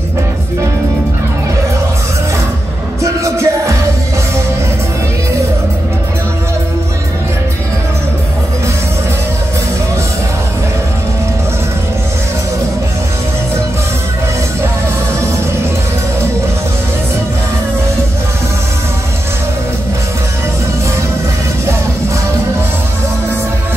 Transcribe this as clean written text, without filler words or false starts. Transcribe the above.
To look at you.